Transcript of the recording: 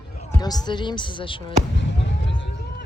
Göstereyim size şöyle.